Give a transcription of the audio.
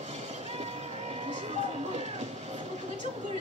我是做梦，怎么可能这么多人？